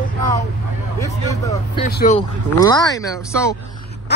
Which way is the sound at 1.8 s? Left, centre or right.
Left.